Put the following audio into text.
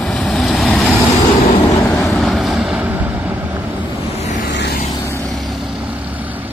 (no speech)